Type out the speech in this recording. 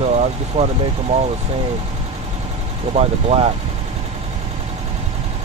So I just want to make them all the same. Go by the black.